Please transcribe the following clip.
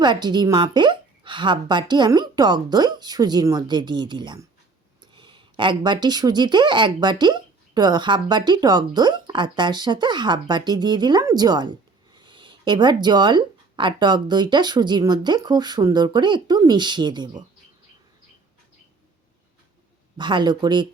বাটিরই মাপে হাফ বাটি আমি টক দই সুজির মধ্যে দিয়ে দিলাম। এক বাটি সুজিতে এক বাটি হাফ বাটি টক দই আর তার সাথে হাফ বাটি দিয়ে দিলাম জল। এবার জল আর টক দইটা সুজির মধ্যে খুব সুন্দর করে একটু মিশিয়ে দেব। ভালো করে।